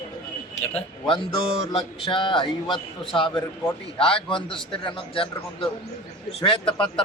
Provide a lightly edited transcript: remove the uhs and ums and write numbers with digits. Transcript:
1,50,000 ಕೋಟಿ ಹೇಗೆ ಹೊಂದಿಸ್ತೀರಿ ಅನ್ನೋದು ಜನರ ಮುಂದೆ ಶ್ವೇತಪತ್ರ.